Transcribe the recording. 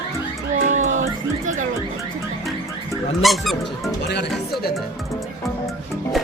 와, 진짜 잘 나왔다. 미쳤다. 안 나올 수가 없지. 머리가 했어야 되네.